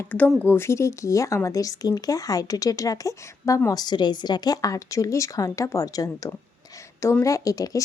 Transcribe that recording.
একদম গভীরে গিয়ে আমাদের স্কিনকে হাইড্রেটেড রাখে বা ময়শ্চারাইজ রাখে 48 ঘন্টা পর্যন্ত। তোমরা এটাকে